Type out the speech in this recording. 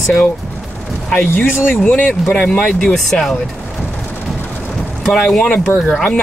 So I usually wouldn't, but I might do a salad. But I want a burger.